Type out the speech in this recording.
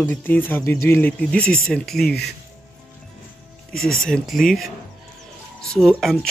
Of the things I've been doing lately. This is scent leaf. This is scent leaf. So I'm